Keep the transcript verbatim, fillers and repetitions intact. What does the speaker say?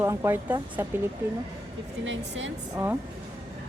Ang kwarta sa Pilipino? fifty-nine cents? Oh.